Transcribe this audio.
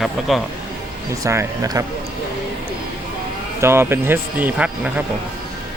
ครับแล้วก็ ดีไซน์นะครับ จอเป็น HD พัดนะครับผม